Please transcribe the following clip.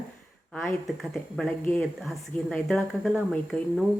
ಆಯ್ತು ಕತೆ. ಬೆಳಗ್ಗೆ ಎದ್ದು ಹಾಸಿಗೆಯಿಂದ ಎದ್ದೇಳೋಕ್ಕಾಗಲ್ಲ, ಮೈಕೈ ನೋವು.